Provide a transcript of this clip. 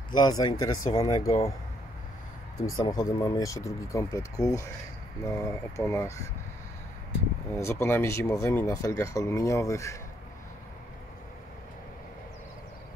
Dla zainteresowanego tym samochodem mamy jeszcze drugi komplet kół na oponach, z oponami zimowymi, na felgach aluminiowych.